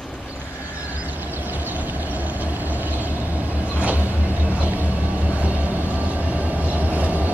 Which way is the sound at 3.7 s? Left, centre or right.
Right.